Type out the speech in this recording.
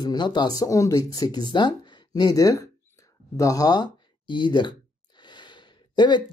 Hatası 18'den nedir? Daha iyidir. Evet.